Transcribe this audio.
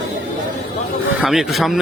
আমি একটু সামনে।